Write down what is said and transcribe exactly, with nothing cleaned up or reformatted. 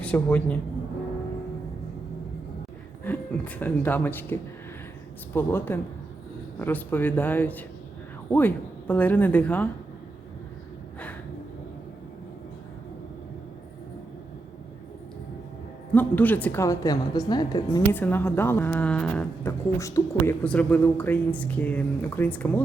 Сьогодні. Дамочки з полотен розповідають. Ой, пелерини Дега. Ну, дуже цікава тема. Ви знаєте, мені це нагадало е, таку штуку, яку зробили українські, українська молодь.